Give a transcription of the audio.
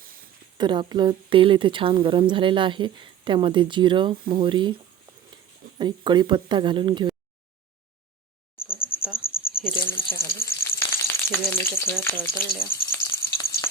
तर आपलं तेल इथे छान गरम झालेलं आहे. त्यामध्ये जिरं, मोहरी आणि कढीपत्ता घालून घेऊ. आता हिरव्या मिरच्या घालू. हिरव्या मिरच्या थोड्या तळतळल्या.